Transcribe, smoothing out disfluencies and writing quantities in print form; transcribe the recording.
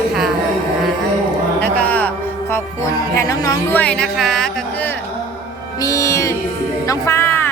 ค่ะ แล้วก็ขอบคุณแทนน้องๆด้วยนะคะ ก็คือ มี น้องฝ้า